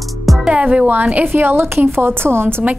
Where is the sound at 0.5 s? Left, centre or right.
Right.